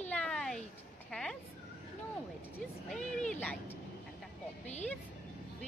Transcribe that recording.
Light. It has no weight. It is very light. And the copy is